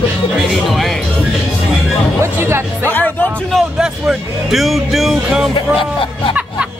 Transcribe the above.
I ain't eat no ass. What you got to say? Hey, don't you know that's where doo-doo come from?